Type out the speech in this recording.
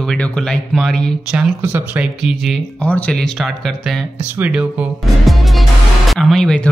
Video को like मारिए, channel को सब्सक्राइब कीजिए और चलिए स्टार्ट करते हैं इस वीडियो को। MIUI